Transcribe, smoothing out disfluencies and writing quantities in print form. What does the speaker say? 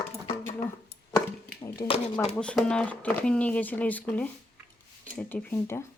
বাকিগুলো এটা হচ্ছে বাবু সোনার টিফিন নিয়ে গেছিলো স্কুলে, সেই টিফিনটা।